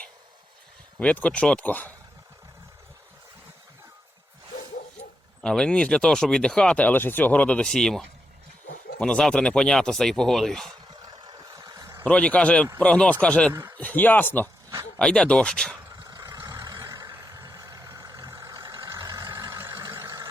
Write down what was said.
Видко чітко. Але ніж для того, щоб віддихати, але ще цього городу досіємо. Воно завтра непонятно з цією погодою. Вроді каже, прогноз каже, ясно, а йде дощ.